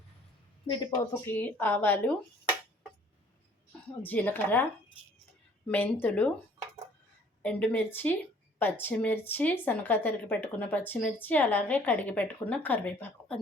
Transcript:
వీటి పోపుకి ఆవాలు, జీలకర్ర, మెంతులు, ఎండుమిర్చి, పచ్చిమిర్చి, సన్నగా తరిగి పెట్టుకున్న పచ్చిమిర్చి, అలాగే కడిగి పెట్టుకున్న కరివేపాకు.